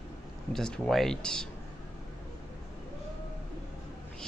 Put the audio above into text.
Just wait.